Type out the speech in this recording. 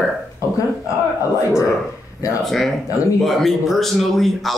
Okay, all right, I like that. Now, let me. But me personally, I